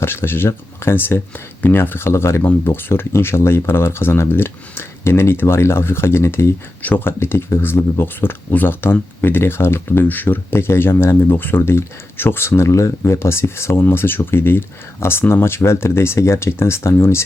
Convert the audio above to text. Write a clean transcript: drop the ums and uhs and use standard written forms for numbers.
Karşılaşacak. Makhense Güney Afrikalı gariban bir boksör. İnşallah iyi paralar kazanabilir. Genel itibariyle Afrika genetiği, çok atletik ve hızlı bir boksör. Uzaktan ve direkt ağırlıklı dövüşüyor. Pek heyecan veren bir boksör değil. Çok sınırlı ve pasif. Savunması çok iyi değil. Aslında maç welter'de ise gerçekten Stanionis'e